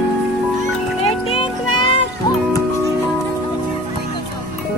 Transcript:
13-12.